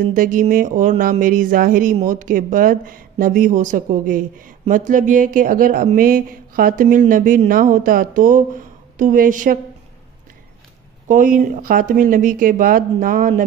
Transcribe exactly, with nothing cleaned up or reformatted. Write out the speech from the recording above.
ज़िंदगी में और ना मेरी ज़ाहिरी मौत के बाद नबी हो सकोगे। मतलब यह कि अगर मैं ख़ातमुन नबी ना होता तो तो बेशक कोई ख़ातमुन नबी के बाद ना।